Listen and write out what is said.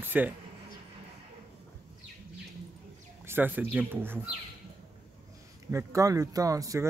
Ça, c'est bien pour vous. Mais quand le temps serait